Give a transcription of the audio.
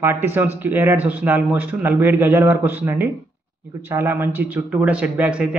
47 square yards వస్తుంది. Almost 47 గజాల వరకు వస్తుందండి. మీకు చాలా మంచి చుట్టూ కూడా సెట్ బ్యాక్స్ అయితే.